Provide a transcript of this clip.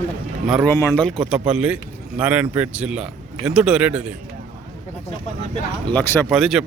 నర్వ మండల్, కొత్తపల్లి, నారాయణపేట జిల్లా. ఎంత ఉంటుంది రేట్ ఇది? 1,10,000.